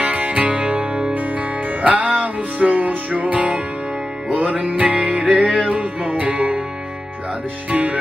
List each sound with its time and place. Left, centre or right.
0.0 s music: right
1.8 s music: right
4.3 s music: right
7.7 s music: right